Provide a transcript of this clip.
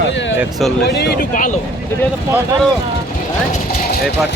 4100। ভালো। এই পাট।